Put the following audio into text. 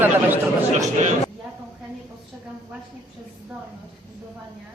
Zadawać trudne pytania. Ja tą chemię postrzegam właśnie przez zdolność budowania.